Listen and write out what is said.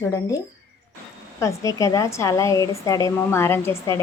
చూడండి, first day కదా, చాలా ఏడుస్తాడేమో, మారం చేస్తాడేమో.